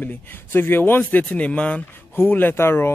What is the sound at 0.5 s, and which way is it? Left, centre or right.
Speech, left.